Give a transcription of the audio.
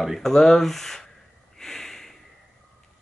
I love.